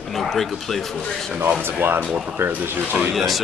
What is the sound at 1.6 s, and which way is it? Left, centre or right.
Speech, right.